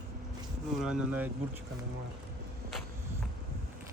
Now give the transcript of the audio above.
Ну, реально навіть бурчика немає.